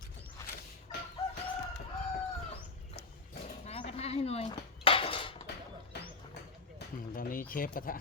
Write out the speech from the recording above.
หากระทะให้หน่อย ตอนนี้เชฟกระทะ